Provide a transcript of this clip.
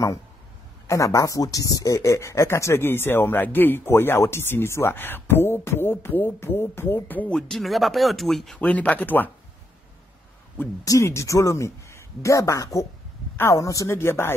Wo. Ɛna baafoɔ ti ɛka kyerɛ gay sɛ ɔmmra. Gay kɔyɛ a ɔte si ne so a poo poo poo poo poo poo, wɔdi no. Yɛ papa yɛ ɔte wɔ yi, wɔyɛ nipa ketewa, wɔdi ne Deuteronomy. Gay baako a ɔno nso ne deɛ baa.